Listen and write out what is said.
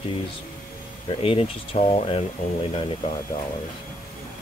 They're 8 inches tall and only $95.